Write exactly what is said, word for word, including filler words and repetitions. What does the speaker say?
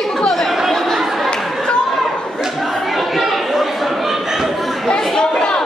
Clothing.